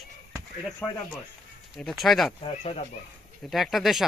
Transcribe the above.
এটা 6 দাঁত বয়স। এটা 6 দাঁত। হ্যাঁ, 6 দাঁত বয়স। এটা একটা দেশাল।